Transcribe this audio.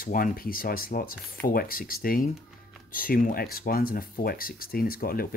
One PCI slots, a full X16, two more X1s and a full X16. It's got a little bit